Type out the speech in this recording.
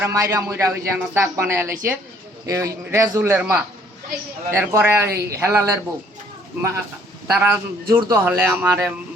মাইরা মুইরা ওই যেন দাগ বানায় লাইছে ওই রেজুলের মা, এরপরে ওই হেলালের বউ, তারা জোর হলে আমার।